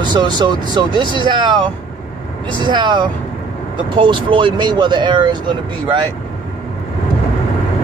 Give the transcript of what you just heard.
So this is how the post Floyd Mayweather era is gonna be, right?